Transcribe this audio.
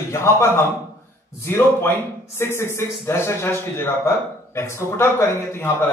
यहां पर हम 0.666 dash dash dash की जगह पर x को पुट अप करेंगे, तो यहां पर।